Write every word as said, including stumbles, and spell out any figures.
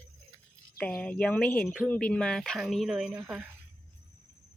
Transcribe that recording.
แต่ยังไม่เห็นผึ้งบินมาทางนี้เลยนะคะ